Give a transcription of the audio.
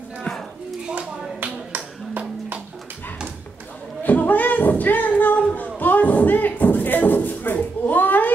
Question number 6 is, why